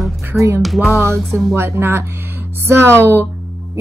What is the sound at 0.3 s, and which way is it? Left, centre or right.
Speech, centre.